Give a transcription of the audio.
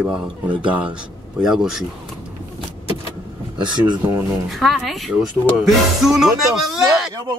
By her, one of the guys. But y'all go see. Let's see what's going on. Hi. Yo, what's the word? Big Suno never left. Yo, but